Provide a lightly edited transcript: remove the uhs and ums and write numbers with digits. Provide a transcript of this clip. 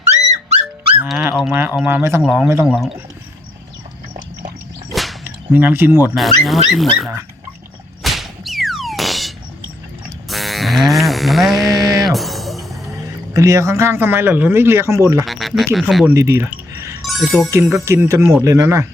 มาออกมาออกมาไม่ต้องร้องไม่ต้องร้อง ไม่งั้นกินหมดนะไม่งั้นก็กินหมดนะ ออกมาแล้วไปเลียข้างๆทำไมล่ะหรือไม่เลียข้างบนล่ะ ไม่กินข้างบนดีๆล่ะ ไอตัวกินก็กินจนหมดเลยนะน่ะ